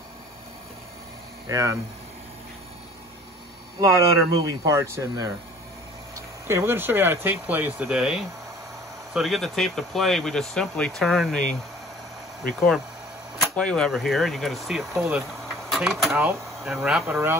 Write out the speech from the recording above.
And a lot of other moving parts in there. Okay, we're going to show you how to tape plays today. So to get the tape to play, we just simply turn the record play lever here, and you're going to see it pull the tape out and wrap it around.